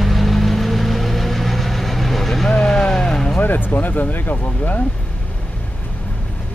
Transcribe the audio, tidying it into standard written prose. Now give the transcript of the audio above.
Går det med. Det var rettskårne tenner i kassa, tror jeg.